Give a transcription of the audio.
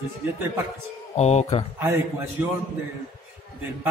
Crecimiento de parques. Ok. Adecuación del.